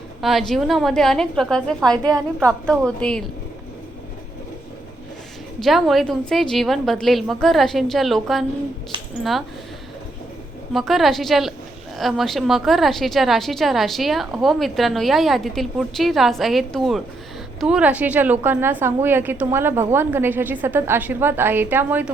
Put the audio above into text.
जीवनामध्ये अनेक प्रकारचे फायदे आणि प्राप्त होतील, ज्यामुळे तुमचे जीवन बदलेल. मकर राशीच्या लोकांना मकर राशीच्या राशीच्या राशी. हो मित्रांनो, या यादीतील पुढची रास आहे तूळ. तूळ राशीच्या लोकांना सांगूया की तुम्हाला भगवान गणेशाची सतत आशीर्वाद आहे, त्यामुळे.